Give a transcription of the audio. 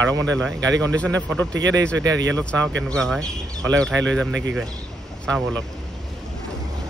Model হয়। গাড়ী কণ্ডিশ্যনে ফটোত ঠিকে দেখিছোঁ, এতিয়া ৰিয়েলত চাওঁ কেনেকুৱা হয়, হ'লে উঠাই লৈ যাম নে কি কয়, চাওঁ ব'লক।